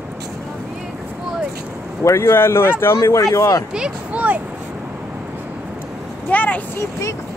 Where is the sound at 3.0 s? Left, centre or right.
Left.